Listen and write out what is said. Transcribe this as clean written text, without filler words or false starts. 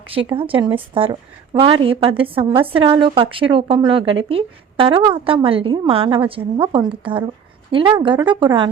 పక్షిగా జన్మిస్తారు. వారి 10 సంవత్సరాలు పక్షి రూపంలో గడిపి తరువాత మళ్ళీ మానవ జన్మ పొందుతారు. ఇలా గరుడ పురాణం.